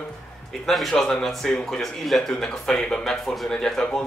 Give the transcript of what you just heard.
Itt nem is az lenne a célunk, hogy az illetőnek a fejében megforduljon egyáltalán.